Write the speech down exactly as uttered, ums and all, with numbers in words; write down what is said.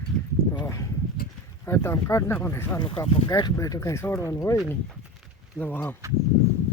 તો આ તો આમ કાઢી નાખવાનું સાલું કાપો, ગાંઠ બેઠ કંઈ છોડવાનું હોય નહીં. જો આમ.